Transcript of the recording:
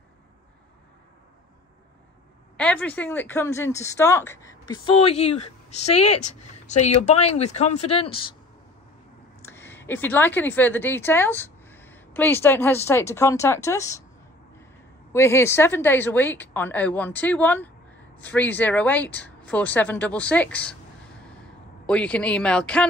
Everything that comes into stock before you see it, so you're buying with confidence. If you'd like any further details, please don't hesitate to contact us. We're here 7 days a week on 0121 308 4766, or you can email can.